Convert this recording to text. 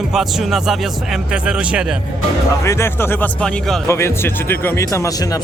Patrzył na zawias w MT-07. A wydech to chyba z Panigale. Powiedzcie, czy tylko mi ta maszyna